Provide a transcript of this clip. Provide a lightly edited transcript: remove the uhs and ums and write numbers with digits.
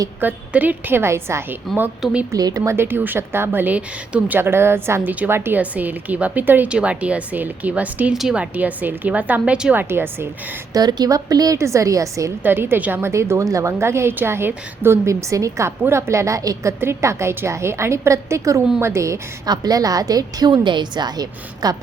एकत्रित ठेवायचं आहे. मग तुम्ही प्लेटमध्ये ठेवू शकता, भले तुमच्याकडं चांदीची वाटी असेल किंवा पितळीची वाटी असेल किंवा स्टीलची वाटी असेल किंवा तांब्याची वाटी असेल तर, किंवा प्लेट जरी असेल तरी त्याच्यामध्ये 2 लवंगा घ्यायच्या आहेत, 2 भीमसेनी कापूर आपल्याला एकत्रित टाकायचे आहे आणि प्रत्येक रूममध्ये आपल्याला ते ठेवून द्यायचं आहे. कापूर.